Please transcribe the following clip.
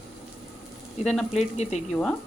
ಇದನ್ನು ಪ್ಲೇಟ್ಗೆ ತೆಗೆಯುವ.